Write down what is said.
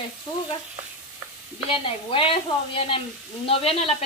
Pechuga, viene hueso, no viene la